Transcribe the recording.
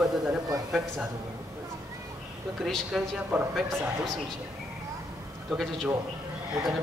હોય તો તારે પરફેક્ટ સાધુ બનવું પડશે. તો ક્રિશ કહે છે, આ પરફેક્ટ સાધુ શું છે? તો કે છે, જો હું તને